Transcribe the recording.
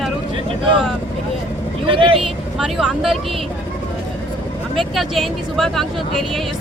యూత్కి మరియు అందరికీ అంబేద్కర్ జయంతి శుభాకాంక్షలు తెలియజేస్తున్నాను.